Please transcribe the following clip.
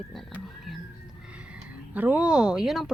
Na lang. Yan. Aro, yun ang